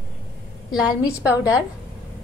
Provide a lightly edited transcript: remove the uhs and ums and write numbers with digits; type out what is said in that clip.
लाल मिर्च पाउडर।